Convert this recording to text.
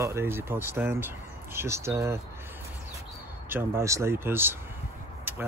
The EasyPod stand. It's just jumbo sleepers.